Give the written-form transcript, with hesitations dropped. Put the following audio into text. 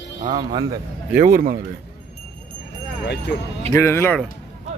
మందే. ఏ ఊరు మనది? రాయచూరు. గిడ నిలాడు.